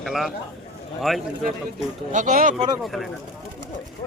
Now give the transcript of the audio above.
খেলা হয়, কিন্তু সব গুরুত্ব খেলে না।